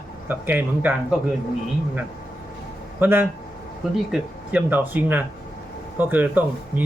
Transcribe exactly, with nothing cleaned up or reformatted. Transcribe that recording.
กับแกเหมือนกันก็คือหนีเหมือนกัน เพราะฉะนั้นคนที่เกิดเจียมเต่าซิงนะ ก็คือต้องมี